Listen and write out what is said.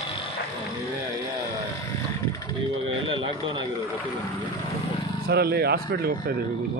ನೀವೇ ಇವಾಗ ಎಲ್ಲ ಲಾಕ್ಡೌನ್ ಆಗಿರೋದು ಗೊತ್ತಿಲ್ಲ ನಿಮಗೆ? ಸರ್, ಅಲ್ಲಿ ಹಾಸ್ಪಿಟ್ಲಿಗೆ ಹೋಗ್ತಾ ಇದ್ದೀವಿ.